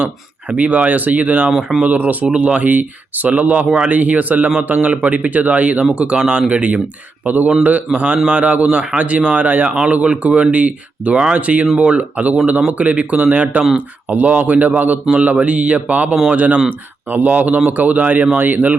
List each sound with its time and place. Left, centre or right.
0.5 s speech: right
1.5 s speech: centre
1.8 s speech: right